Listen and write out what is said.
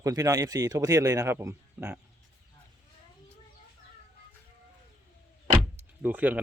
คุณพี่น้อง FC ทั่วประเทศเลยนะครับผมนะฮะ ดูเครื่องกัน